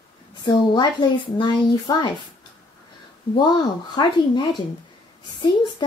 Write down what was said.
So white plays knight e5. Wow, hard to imagine. Seems